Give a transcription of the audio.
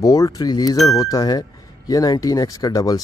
Bolt releaser होता है, ये 19X का डबल।